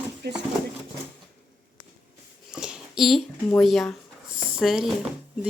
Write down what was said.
Происходит. І моя серія.